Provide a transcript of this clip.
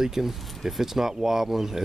Leaking, if it's not wobbling,